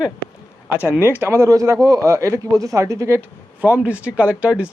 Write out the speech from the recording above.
আচ্ছা, নেক্সট আমাদের রয়েছে দেখো, এটা কি বলছে? Certificate from district collector.